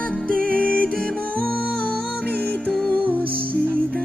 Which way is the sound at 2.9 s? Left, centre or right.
Right.